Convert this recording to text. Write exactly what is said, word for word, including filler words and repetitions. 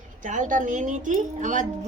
চালটা নিয়ে নিয়েছি আমার।